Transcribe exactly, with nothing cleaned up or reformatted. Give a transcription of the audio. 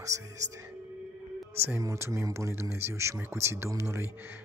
Este. Să-i mulțumim Bunului Dumnezeu și Măicuții Domnului.